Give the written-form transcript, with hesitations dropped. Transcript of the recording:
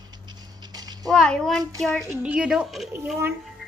Why you want your you don't you want?